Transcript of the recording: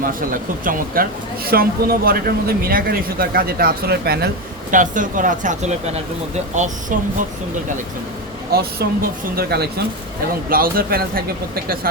মাশাআল্লাহ, খুব চমৎকার। সম্পূর্ণ বডিটার মধ্যে মিনাকারি সুতার কাজ। এটা আঁচলের প্যানেল, টার্সেল করা আছে আঁচলের প্যানেলটার মধ্যে। অসম্ভব সুন্দর কালেকশন, অসম্ভব সুন্দর কালেকশন। এবং ব্লাউজের প্যানেল থাকবে প্রত্যেকটার সাথে।